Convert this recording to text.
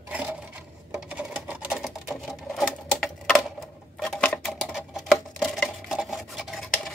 (no speech)